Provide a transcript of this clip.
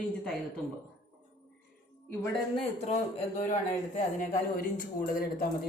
Inch തയ്യൽത്തുമ്പ്. ഇവിടെ നിന്ന് ഇത്ര എന്തോരമാണ് എടുത്തത്, അതിനേക്കാളും 1 ഇഞ്ച് കൂടുതൽ എടുത്താൽ മതി.